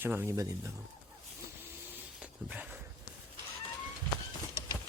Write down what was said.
Mam, nie będę im dawał. Dobra.